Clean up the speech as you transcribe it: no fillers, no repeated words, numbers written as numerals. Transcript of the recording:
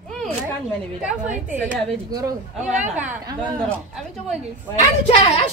Kan jumɛn de bɛ da? Kan foyi tɛ yen. Sali a bɛ di? Goro. I b'a kan. Dɔɔni dɔrɔn. A bɛ cogo di? A ni ce.